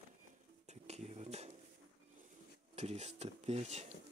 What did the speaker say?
Такие вот 305.